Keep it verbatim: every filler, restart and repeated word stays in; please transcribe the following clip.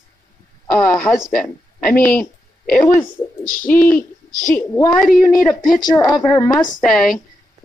uh, husband. I mean, it was, she, she, why do you need a picture of her Mustang?